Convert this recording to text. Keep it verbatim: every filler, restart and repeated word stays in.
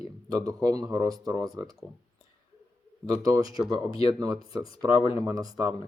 До духовного росту, розвитку, до того, щоб об'єднуватися з правильними наставниками.